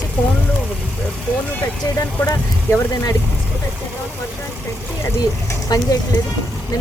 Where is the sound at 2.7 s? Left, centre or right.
Left.